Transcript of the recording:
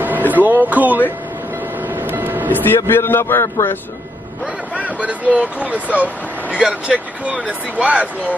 It's low on coolant. It's still building up air pressure. Running fine, but it's low on coolant, so you got to check your coolant and see why it's low on